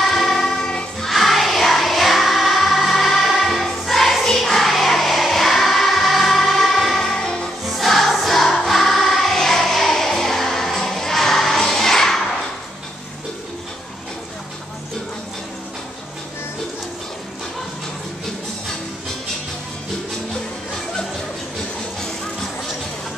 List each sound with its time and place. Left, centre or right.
0.0 s choir: centre
1.1 s music: centre
7.0 s music: centre
7.6 s choir: centre